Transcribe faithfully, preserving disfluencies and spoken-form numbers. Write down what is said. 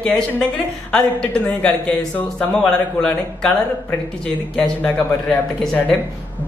Cash ഉണ്ടെങ്കിൽ അത് ഇട്ടിട്ട് നിങ്ങൾക്ക് കളിക്കാം. സോ സംഭവം വളരെ കൂളാണ്. കളർ പ്രെഡിക്റ്റ് ചെയ്ത് ക്യാഷ് ഉണ്ടാക്കാൻ പറ്റുന്ന ഒരു ആപ്ലിക്കേഷൻ ആണ്.